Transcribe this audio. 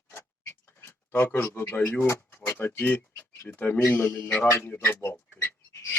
Також додаю отакі вітамінно-мінеральні добавки.